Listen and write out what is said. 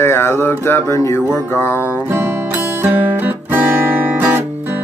I looked up and you were gone.